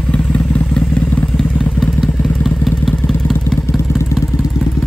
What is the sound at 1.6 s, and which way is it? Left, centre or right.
Motorcycle, centre.